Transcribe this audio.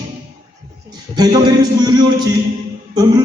Peygamberimiz buyuruyor ki, ömrün